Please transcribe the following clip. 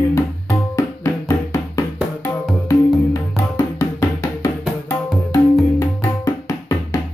(no speech)